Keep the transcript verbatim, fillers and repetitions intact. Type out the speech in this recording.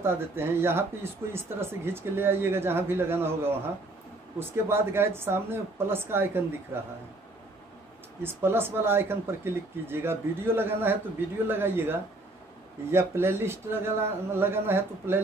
बता देते हैं। यहाँ पे इसको इस तरह से खींच के ले आइएगा जहाँ भी लगाना होगा वहाँ। उसके बाद गाइज सामने प्लस का आइकन दिख रहा है, इस प्लस वाला आइकन पर क्लिक कीजिएगा। वीडियो लगाना है तो वीडियो लगाइएगा, या प्लेलिस्ट लगाना लगाना है तो प्ले।